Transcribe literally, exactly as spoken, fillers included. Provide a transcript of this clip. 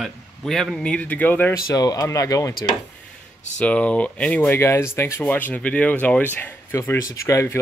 We haven't needed to go there, so I'm not going to. So anyway, guys, thanks for watching the video. As always, feel free to subscribe if you